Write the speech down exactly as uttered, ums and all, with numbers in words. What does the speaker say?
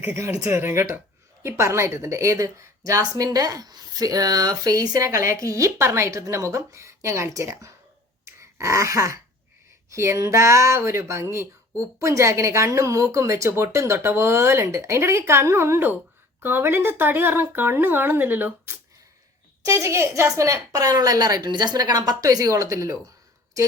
കാണിച്ചു തരാം കേട്ടോ. ഈ പറഞ്ഞ ഐറ്റത്തിന്റെ ഏത് ജാസ്മിന്റെ ഫേസിനെ കളിയാക്കി ഈ പറഞ്ഞ ഐറ്റത്തിന്റെ മുഖം ഞാൻ കാണിച്ചു തരാം. ആഹാ, എന്താ ഒരു ഭംഗി. ഉപ്പും ചാക്കിനെ കണ്ണും മൂക്കും വെച്ച് പൊട്ടും തൊട്ട പോലെ ഉണ്ട്. അതിന്റെ ഇടയ്ക്ക് കണ്ണുണ്ടോ? കവിളിന്റെ തടി കാരണം കണ്ണ് കാണുന്നില്ലല്ലോ. ചേച്ചിക്ക് ജാസ്മിനെ പറയാനുള്ള എല്ലാ റൈറ്റുണ്ട്. ജാസ്മിനെ കാണാൻ പത്ത് വയസ്സ് കൊള്ളത്തില്ലല്ലോ.